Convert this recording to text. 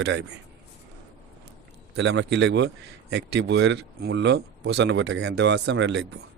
আসবে। তাহলে আমরা কী লিখব? একটি বইয়ের মূল্য 95 টাকা, এখানে দেওয়া আছে, আমরা লিখব।